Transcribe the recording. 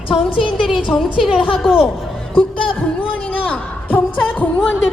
정치인들이 정치를 하고 국가 공무원이나 경찰 공무원들.